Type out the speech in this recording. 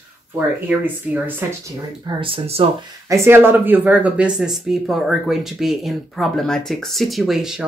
For Aries, Leo, or Sagittarian person. So I see a lot of you Virgo business people are going to be in problematic situation.